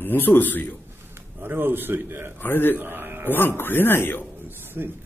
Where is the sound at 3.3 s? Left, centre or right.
Left.